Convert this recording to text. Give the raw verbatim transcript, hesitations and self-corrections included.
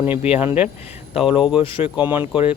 B hundred, তাহলে অবশ্যই comment করে।